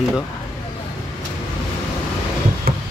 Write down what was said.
ಒಂದು.